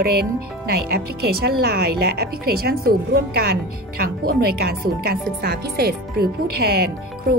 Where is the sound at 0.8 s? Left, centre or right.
Right.